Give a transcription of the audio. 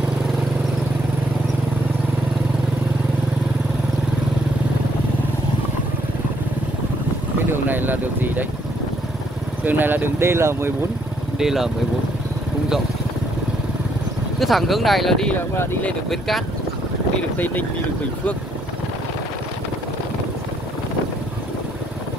Cái đường này là đường gì đây? Đường này là đường DL14, DL14 cũng rộng. Cứ thẳng hướng này là đi lên được Bến Cát, đi được Tây Ninh, đi được Bình Phước.